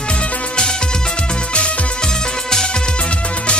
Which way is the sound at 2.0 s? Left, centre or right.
Centre.